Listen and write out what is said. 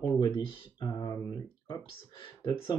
already. Oops, that's some.